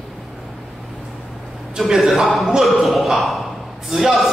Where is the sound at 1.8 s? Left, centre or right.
Centre.